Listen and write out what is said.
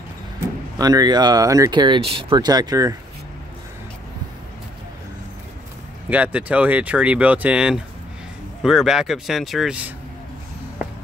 Undercarriage protector. Got the tow hitch already built in. Rear backup sensors.